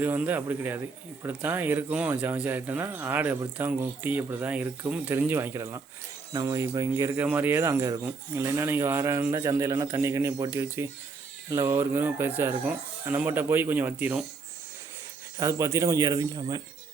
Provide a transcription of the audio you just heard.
இது வந்து அப்படி கிடையாது. இப்படித்தான் இருக்கும். சமைச்சாயிட்டோன்னா ஆடு அப்படித்தான், குட்டி அப்படி தான் இருக்கும் தெரிஞ்சு வாங்கிக்கிடலாம். நம்ம இப்போ இங்கே இருக்கிற மாதிரியே தான் அங்கே இருக்கும். இல்லைன்னா நீங்கள் வாரம்னா சந்தையிலனா தண்ணி கிண்ணி போட்டி வச்சு நல்லா ஒவ்வொரு பெருசாக இருக்கும். நம்மகிட்ட போய் கொஞ்சம் வற்றிரும். அது பார்த்தீங்கன்னா கொஞ்சம் இறதிங்காமல்.